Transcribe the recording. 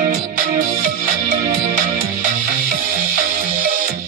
(no speech)